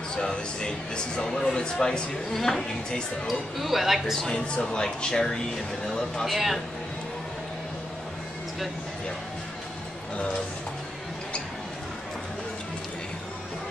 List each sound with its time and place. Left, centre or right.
0.2 s speech: centre
3.3 s speech: centre
4.0 s speech: centre
4.3 s speech: centre
6.2 s speech: centre